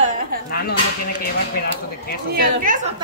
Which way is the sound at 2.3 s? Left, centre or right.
Right.